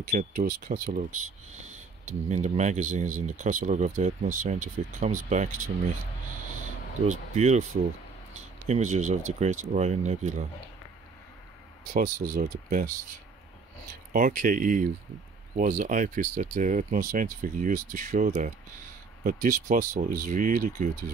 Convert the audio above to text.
Look at those catalogs in the magazines, in the catalog of the Edmund Scientific comes back to me. Those beautiful images of the Great Orion Nebula. Plossls are the best. RKE was the eyepiece that the Edmund Scientific used to show that. But this Plossl is really good. It's